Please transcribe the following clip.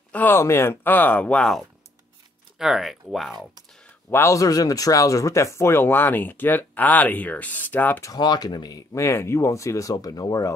Oh, man. Oh, wow. All right, wow. Wowzers in the trousers with that foil Lonnie. Get out of here. Stop talking to me. Man, you won't see this open nowhere else.